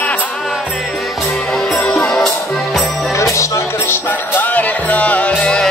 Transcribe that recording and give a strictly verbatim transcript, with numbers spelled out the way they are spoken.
Hare Krishna Krishna, Hare Hare.